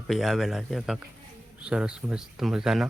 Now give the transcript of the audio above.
આવેલા છે કાંક સરસ મસ્ત મજાના.